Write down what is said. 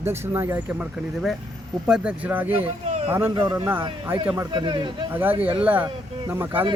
ಅಧ್ಯಕ್ಷರನ್ನಾಗಿ ಆಯ್ಕೆ ಮಾಡ್ಕೊಂಡಿದ್ದೇವೆ. ಉಪಾಧ್ಯಕ್ಷರಾಗಿ ಆನಂದ್ ಅವರನ್ನು ಆಯ್ಕೆ ಮಾಡ್ಕೊಂಡಿದ್ದೀವಿ. ಹಾಗಾಗಿ ಎಲ್ಲ ನಮ್ಮ ಕಾಂಗ್ರೆಸ್.